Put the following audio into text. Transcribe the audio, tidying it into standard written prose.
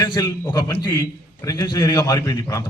ఒక మంచి residential area మారిపోయింది ఈ ప్రాంతం.